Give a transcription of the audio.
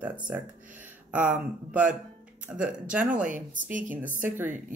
That sick. But generally speaking, the sicker